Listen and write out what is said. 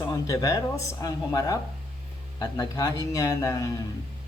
Hontiveros ang humarap at naghain nga ng